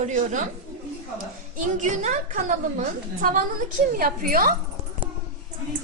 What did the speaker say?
Soruyorum. İnguinal kanalımın tavanını kim yapıyor?